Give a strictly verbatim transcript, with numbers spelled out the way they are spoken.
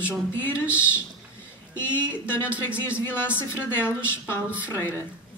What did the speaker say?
João Pires, e da União de Freguesias de Vilaça e Fradelos, Paulo Ferreira.